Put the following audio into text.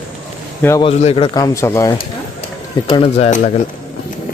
या बाजूला इकडं काम चालू आहे, इकडनंच जायला लागेल.